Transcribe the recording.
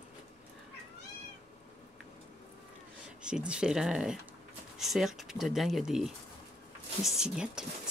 C'est différents cercles, puis dedans, il y a des sillettes.